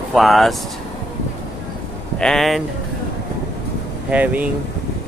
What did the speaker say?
Fast and having.